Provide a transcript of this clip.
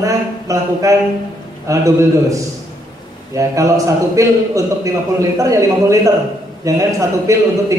Melakukan double dose. Ya, kalau satu pil untuk 50 liter ya 50 liter. Jangan satu pil untuk